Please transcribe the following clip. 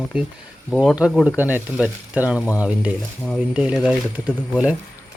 നമുക്ക് ബോർഡറൊക്കെ കൊടുക്കാൻ ഏറ്റവും ബെറ്ററാണ് മാവിന്റെ ഇല. മാവിന്റെ ഇല ഇതാ എടുത്തിട്ട് ഇതുപോലെ.